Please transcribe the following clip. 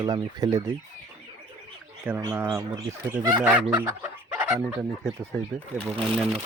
আমি ফেলে দিই, কেননা মুরগি ছেড়ে দিলে আগেই পানি টানি খেতে চাইবে এবং অন্যান্য।